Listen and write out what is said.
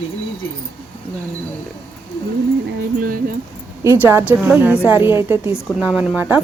బాగానే ఉంది. ఈ జార్జెట్లో ఈ శారీ అయితే తీసుకున్నామన్నమాట.